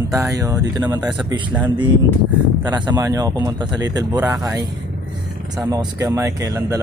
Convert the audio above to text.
Tayo, dito naman tayo sa fish landing. Tara, samahan niyo ako pumunta sa Little Boracay. Kasama ko si Kuya Michael, ang dalawa.